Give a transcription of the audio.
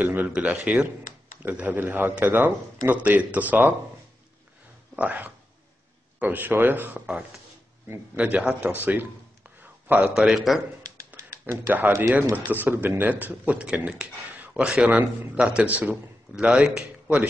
كلمة بالأخير، اذهب لها هكذا، نعطي اتصال. راح قبل شوية نجح التوصيل. بهذه الطريقة أنت حاليا متصل بالنت وتكنك. وأخيرا لا تنسوا لايك.